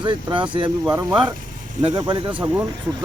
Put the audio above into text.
त्रास आहे. आम्ही वारंवार नगरपालिका सांगून सुद्धा.